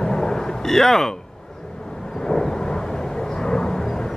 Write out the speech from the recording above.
Yo.